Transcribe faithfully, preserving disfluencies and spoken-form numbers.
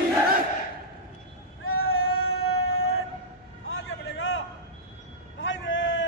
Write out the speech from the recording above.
आगे बढ़ेगा।